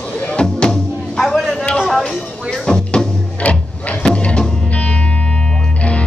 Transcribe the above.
I want to know how you where.